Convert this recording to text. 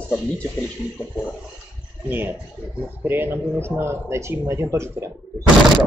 Сравнить их или что-нибудь такое? Нет, ну, скорее нам нужно найти именно один тот же вариант. То есть,